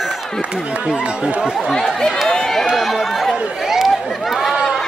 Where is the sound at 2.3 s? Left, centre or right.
Centre.